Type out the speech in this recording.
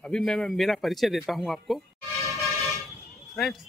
अभी मैं मेरा परिचय देता हूं आपको। फ्रेंड्स,